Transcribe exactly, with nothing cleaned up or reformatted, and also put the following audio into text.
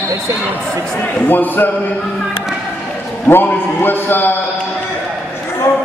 They said one sixty. At one seventy, Ronnie from West Side.